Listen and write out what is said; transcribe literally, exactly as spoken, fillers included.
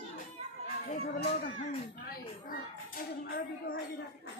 ये सब लोग हैं। ऐसे हमारा भी तो है।